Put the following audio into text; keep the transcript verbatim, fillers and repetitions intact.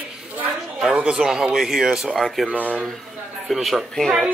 Erica's on her way here so I can um finish her pants.